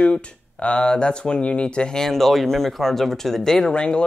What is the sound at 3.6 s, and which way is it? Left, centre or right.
Speech, left.